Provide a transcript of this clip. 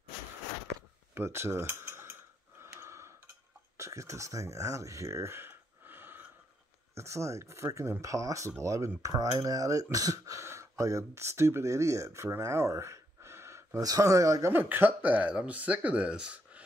But to get this thing out of here, it's like freaking impossible. I've been prying at it like a stupid idiot for an hour. And I was finally like, I'm gonna cut that. I'm sick of this.